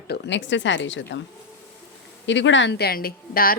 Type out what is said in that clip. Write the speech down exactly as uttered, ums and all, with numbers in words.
Next sari చూద్దాం. ఇది కూడా అంతే అండి, డార్క్.